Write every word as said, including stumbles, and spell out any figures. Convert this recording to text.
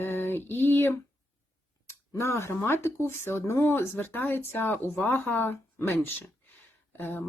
І на граматику все одно звертається увага менше.